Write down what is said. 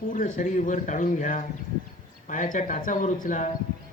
पूर्ण शरीर वर ताणून घ्या. पायाच्या टाचावर उचला.